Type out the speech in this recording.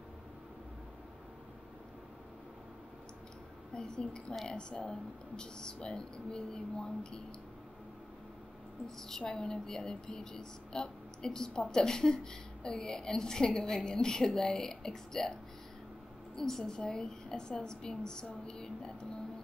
I think my SL just went really wonky. Let's try one of the other pages. Oh, it just popped up. Okay, and it's gonna go again because I X'd out. I'm so sorry. SL's being so weird at the moment.